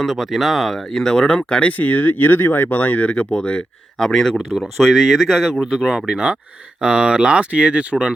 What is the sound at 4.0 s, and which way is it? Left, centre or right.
Speech, centre.